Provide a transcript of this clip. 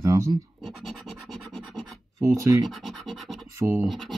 Thousand. 40, 4.